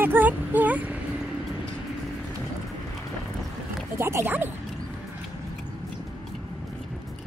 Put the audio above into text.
Good, yeah. That's yummy.